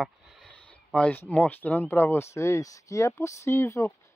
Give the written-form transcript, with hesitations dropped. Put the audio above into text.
Mas mostrando para vocês que é possível.